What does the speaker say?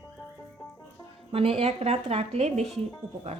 মানে এক রাত রাখলে বেশি উপকার।